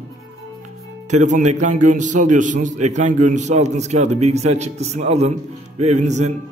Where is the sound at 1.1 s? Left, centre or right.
Right.